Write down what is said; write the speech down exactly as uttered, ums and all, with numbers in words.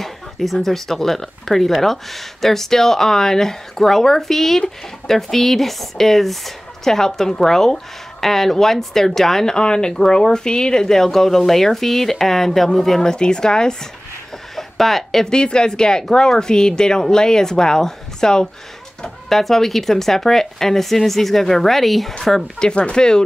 These ones are still little, pretty little. They're still on grower feed. Their feed is to help them grow. And once they're done on grower feed, they'll go to layer feed and they'll move in with these guys. But if these guys get grower feed, they don't lay as well. So that's why we keep them separate. And as soon as these guys are ready for different food,